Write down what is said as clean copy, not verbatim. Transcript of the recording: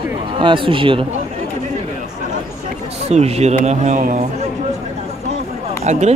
Ah, é sujeira. Sujeira, não é real não. A grande